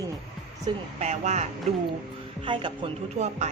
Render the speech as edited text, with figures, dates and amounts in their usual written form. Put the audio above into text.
ซึ่งแปลว่าดูให้กับคนทั่วๆไป